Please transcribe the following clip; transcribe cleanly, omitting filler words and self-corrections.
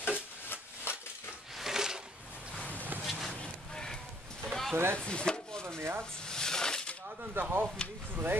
Zuletzt im Februar oder März, da war dann der Haufen links und rechts.